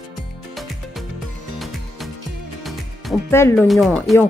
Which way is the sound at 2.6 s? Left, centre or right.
Centre.